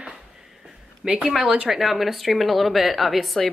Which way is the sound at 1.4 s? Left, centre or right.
Right.